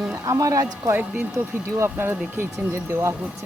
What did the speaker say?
আমার আজ কয়েকদিন তো ভিডিও আপনারা দেখেইছেন যে দেওয়া হচ্ছে।